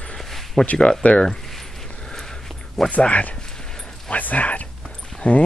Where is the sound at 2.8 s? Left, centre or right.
Left.